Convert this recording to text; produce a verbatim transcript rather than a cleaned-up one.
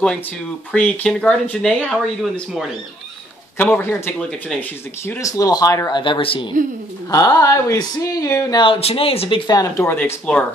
Going to pre-kindergarten. Janae, how are you doing this morning? Come over here and take a look at Janae. She's the cutest little hider I've ever seen. Hi, we see you. Now, Janae is a big fan of Dora the Explorer.